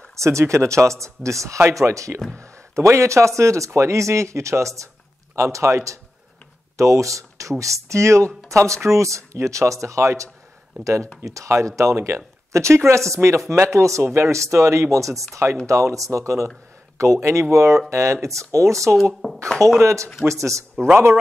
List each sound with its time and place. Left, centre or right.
0.1 s speech: right
6.8 s speech: right
13.7 s speech: right
14.0 s speech: right
19.2 s speech: centre
19.8 s speech: right